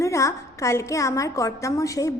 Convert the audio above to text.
বন্ধুরা, কালকে আমার কর্তামশাই।